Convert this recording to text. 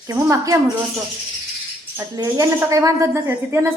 કે મમ્મા કેમ રોશો? એટલે એને તો કંઈ વાંધો જ નથી. તેને.